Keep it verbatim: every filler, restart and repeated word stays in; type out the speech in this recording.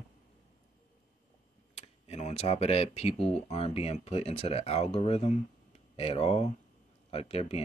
And on top of that, people aren't being put into the algorithm at all. Like, they're being